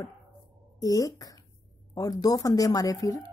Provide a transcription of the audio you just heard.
एक और दो फंदे हमारे फिर।